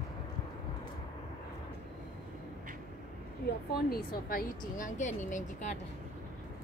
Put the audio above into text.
Your phone is overheating. Again, nimejikata.